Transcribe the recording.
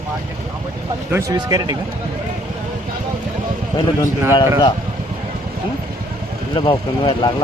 220 crate आहे का? पहिले दोन तीन गाड्या जा, तिकडे भाव कमी व्हायला लागला.